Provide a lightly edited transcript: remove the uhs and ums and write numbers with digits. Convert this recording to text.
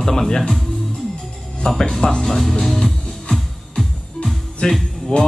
Teman-teman ya, sampai pas lah gitu. Cek.